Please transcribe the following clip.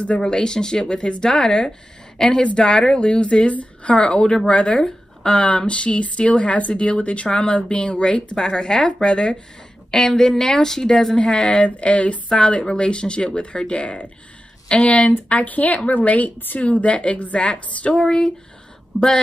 The relationship with his daughter, and his daughter loses her older brother. She still has to deal with the trauma of being raped by her half-brother. And then now she doesn't have a solid relationship with her dad. And I can't relate to that exact story, but